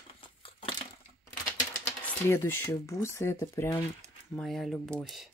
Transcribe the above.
Следующие бусы — это прям моя любовь.